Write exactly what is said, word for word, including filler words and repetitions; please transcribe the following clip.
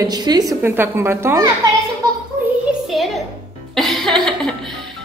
É difícil pintar com batom? Ah, parece um pouco com giz de cera.